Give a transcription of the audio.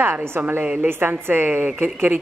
Insomma, le istanze che